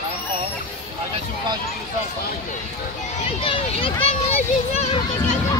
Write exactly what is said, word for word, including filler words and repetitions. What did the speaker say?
Jak tam, jak tam ležíš nahoru, tak já.